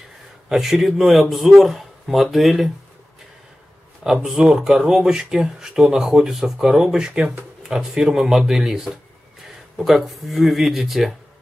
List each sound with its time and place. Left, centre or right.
0.5 s speech: centre
4.0 s speech: centre